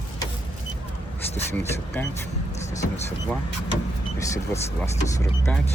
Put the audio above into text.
175, 172, 222, 145.